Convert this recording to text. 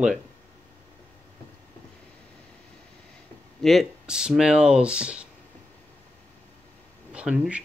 It. It smells pungent.